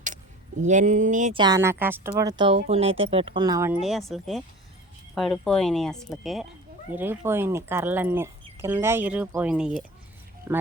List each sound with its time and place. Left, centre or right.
0.6 s speech: right
1.4 s speech: centre
2.6 s speech: right
3.8 s speech: centre